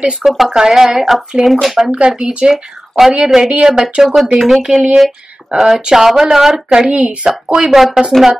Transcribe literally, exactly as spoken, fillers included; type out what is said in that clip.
इसको पकाया है। अब फ्लेम को बंद कर दीजिए और ये रेडी है बच्चों को देने के लिए। चावल और कढ़ी सबको ही बहुत पसंद आता।